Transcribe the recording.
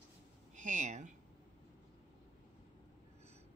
Hand.